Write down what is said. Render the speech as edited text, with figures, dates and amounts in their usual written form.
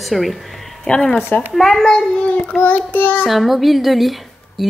Sorry. Regardez-moi ça. C'est un mobile de lit. Il